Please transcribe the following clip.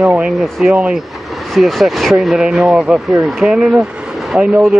Knowing it's the only CSX train that I know of up here in Canada. I know there.